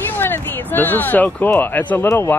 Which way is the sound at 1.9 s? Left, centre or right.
Left.